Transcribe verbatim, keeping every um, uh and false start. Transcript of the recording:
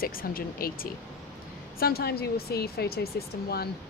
six hundred eighty. Sometimes you will see photosystem one.